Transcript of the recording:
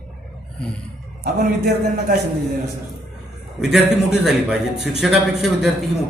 आपण विद्यार्थ्यांना काय संदेश देणार सर? विद्यार्थी मोठी झाली पाहिजेत, शिक्षकापेक्षा विद्यार्थी ही मोठी.